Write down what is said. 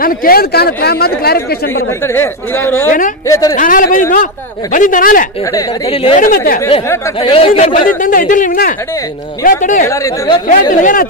ನಾನು ಕೇಳಿದ ಕಾರಣಕ್ಕೆ ಮತ್ತೆ ಕ್ಲಾರಿಫಿಕೇಶನ್ ಬರ್ಬೇಕು. ಏನು ನಾನಾಲೆ ಬಂದಿದ್ದ ನಾಳೆ ಮತ್ತೆ ಬಂದಿದ್ದಂದ ಇದಿರ್ಲಿ. ಹೇಳ್ತೀನಿ. ಏನಾಯ್ತು?